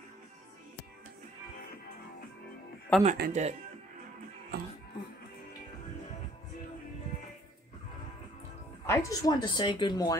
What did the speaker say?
I'm gonna end it. Oh. I just wanted to say good morning.